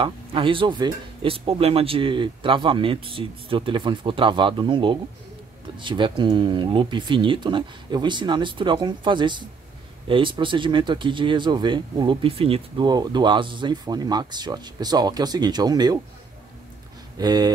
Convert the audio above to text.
A resolver esse problema de travamento, se seu telefone ficou travado no logo, estiver com um loop infinito, né? Eu vou ensinar nesse tutorial como fazer esse procedimento aqui de resolver o loop infinito do Asus Zenfone Max Shot. Pessoal, aqui é o seguinte, ó, o meu,